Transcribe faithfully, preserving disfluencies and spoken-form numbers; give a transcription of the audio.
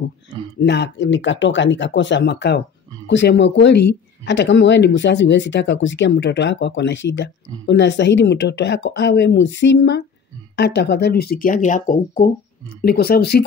Mm. Na nikatoka nikakosa makao. Mm. Kusema kweli, hata kama wewe ni mzazi huwezi taka kusikia mtoto wako ako na shida. Mm. Unastahili mtoto yako awe mzima, hata afadhali usikiage yako huko. Ni kwa sababu siku.